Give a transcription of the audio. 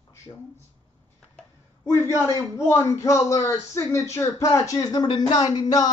Jones. We've got a one-color signature patches number to 99.